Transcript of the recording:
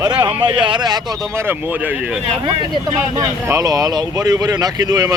અરે હમાયા, અરે આ તો તમારે મોજ આવી છે. મૂકી દે તમારું માન. હાલો હાલો, ઉભરી ઉભરી નાખી દો એમાં.